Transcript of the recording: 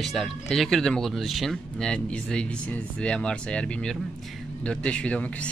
Arkadaşlar, teşekkür ederim okuduğunuz için. Yani izlediyseniz, izleyen varsa eğer bilmiyorum. 4-5 videomu kimse